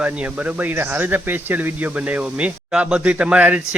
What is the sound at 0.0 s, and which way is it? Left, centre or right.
Speech, centre.